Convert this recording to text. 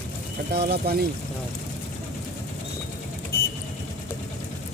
खट्टा वाला पानी। हाँ।